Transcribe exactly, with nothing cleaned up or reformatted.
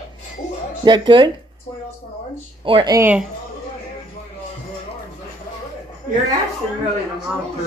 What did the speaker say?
Is that good? Twenty dollars for an orange? Or eh? You're asking really the wrong person.